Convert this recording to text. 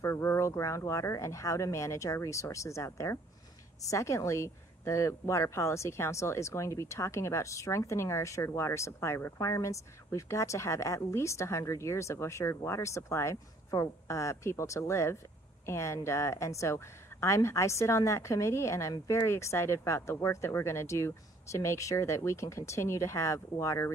For rural groundwater and how to manage our resources out there. Secondly, the Water Policy Council is going to be talking about strengthening our assured water supply requirements. We've got to have at least 100 years of assured water supply for people to live. And so I sit on that committee, and I'm very excited about the work that we're going to do to make sure that we can continue to have water.